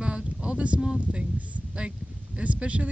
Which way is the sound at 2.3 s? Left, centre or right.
Right.